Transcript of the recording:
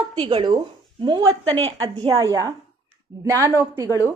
ಜ್ಞಾನೋಕ್ತಿಗಳು 30ನೇ ಅಧ್ಯಾಯ. ಜ್ಞಾನೋಕ್ತಿಗಳು.